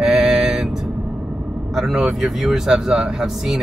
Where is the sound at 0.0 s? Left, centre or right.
Centre.